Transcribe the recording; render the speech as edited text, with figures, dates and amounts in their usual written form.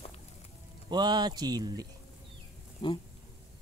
Wah, cilik.